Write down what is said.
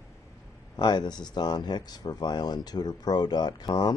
Hi, this is Don Hicks for ViolinTutorPro.com.